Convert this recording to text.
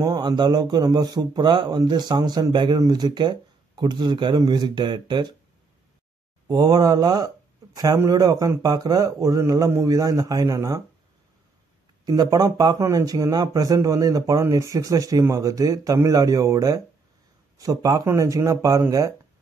அந்த அளவுக்கு ரொம்ப சூப்பராக வந்து songs and background மியூசிக்கை கொடுத்துருக்காரு மியூசிக் டைரக்டர். ஓவராலாக ஃபேமிலியோட உட்காந்து பார்க்குற ஒரு நல்ல மூவி தான் இந்த ஹாய் நானா. இந்த படம் பார்க்கணும்னு நினச்சிங்கன்னா ப்ரெசென்ட் வந்து இந்த படம் நெட்ஃப்ளிக்ஸில் ஸ்ட்ரீம் ஆகுது தமிழ் ஆடியோவோட. ஸோ பார்க்கணும்னு நினச்சிங்கன்னா பாருங்கள்.